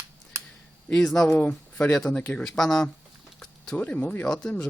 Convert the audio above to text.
I znowu felieton jakiegoś pana, który mówi o tym, że